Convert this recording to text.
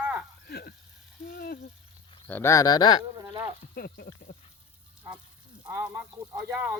ดาด้า ดาด้า ไปไหนแล้ว ครับ เอามาขุดเอาหญ้าเอา